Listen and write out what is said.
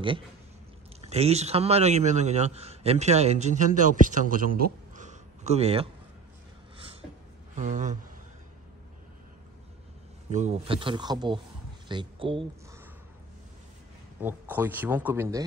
123마력이면은 그냥 MPI 엔진 현대하고 비슷한 그 정도 급이에요. 여기 뭐 배터리 커버 돼 있고 뭐 거의 기본급인데.